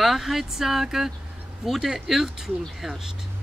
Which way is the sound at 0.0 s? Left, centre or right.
Centre.